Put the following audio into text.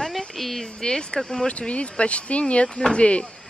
И здесь, как вы можете видеть, почти нет людей.